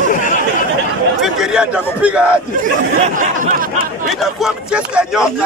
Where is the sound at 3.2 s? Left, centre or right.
Right.